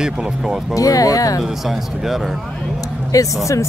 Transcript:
People, of course, but we work on the designs together. It's some